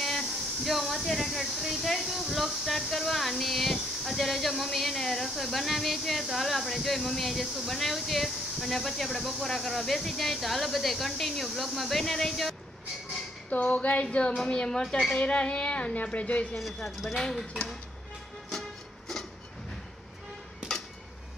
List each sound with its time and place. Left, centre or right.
0.0 s speech: centre
13.5 s speech: left
14.3 s a woman's voice: centre
15.1 s a woman's voice: left
16.5 s speech: centre
18.5 s music: centre